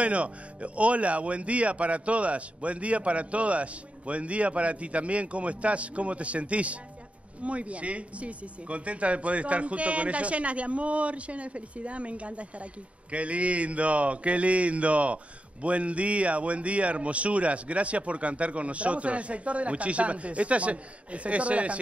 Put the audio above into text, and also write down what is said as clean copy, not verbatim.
Bueno, hola, buen día para todas, buen día para todas, buen día para ti también. ¿Cómo estás? ¿Cómo te sentís? Muy bien. ¿Sí? Sí. ¿Contenta de poder estar junto con ellos? Llena de amor, llena de felicidad, me encanta estar aquí. Qué lindo, qué lindo. Buen día, hermosuras. Gracias por cantar con nosotros. Estamos en el sector de las cantantes. Esta es el sector de las